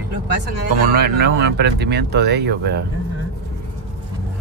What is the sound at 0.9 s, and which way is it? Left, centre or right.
Speech, right.